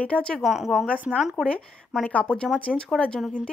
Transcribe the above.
এটা হচ্ছে গঙ্গা স্নান করে মানে কাপড় জামা চেঞ্জ করার জন্য কিন্তু।